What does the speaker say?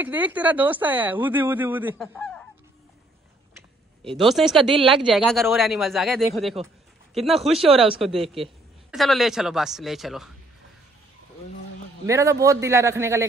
देख तेरा दोस्त आया है, वो दे वो दे वो दे। दोस्तों इसका दिल लग जाएगा अगर और एनिमल्स आ गए। देखो देखो कितना खुश हो रहा है उसको देख के। चलो ले चलो, बस ले चलो। मेरा तो बहुत दिल है रखने का, लेकिन।